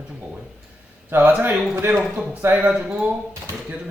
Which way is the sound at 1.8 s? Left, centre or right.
Right.